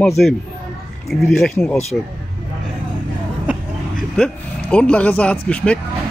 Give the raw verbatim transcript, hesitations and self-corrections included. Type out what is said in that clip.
Mal sehen, wie die Rechnung ausfällt. Ne? Und Larissa hat's geschmeckt.